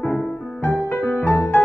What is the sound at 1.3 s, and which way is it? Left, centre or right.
Music, left.